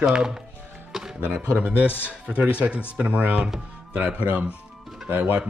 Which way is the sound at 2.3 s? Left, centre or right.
Right.